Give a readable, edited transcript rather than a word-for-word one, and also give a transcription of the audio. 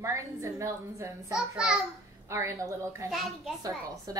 Martin's and Milton's and Central are in a little kind of circle. So.